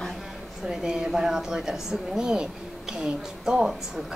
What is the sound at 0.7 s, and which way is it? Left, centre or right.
Speech, centre.